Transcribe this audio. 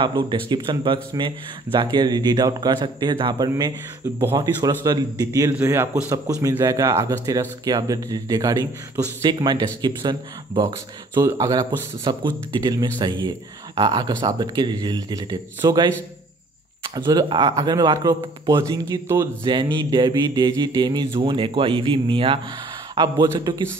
आप लोग description box में जाके रीड आउट कर सकते हैं, जहाँ पर मैं बहुत ही थोड़ा थोड़ा डिटेल जो है आपको सब कुछ मिल जाएगा अगस्त 13 के अपडेट रिगार्डिंग। तो check my description box. So अगर आपको सब कुछ डिटेल में चाहिए अगस्त अपडेट के related. So guys, जो अगर मैं बात करूँ पोजिंग की तो Jennie, Debbie, Daisy, Tammy, June, Aqua, Evie, Mia, आप बोल सकते हो कि।